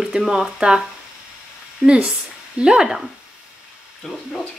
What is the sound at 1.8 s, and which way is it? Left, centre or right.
A woman's voice, centre.